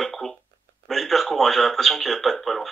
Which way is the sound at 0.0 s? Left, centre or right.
Centre.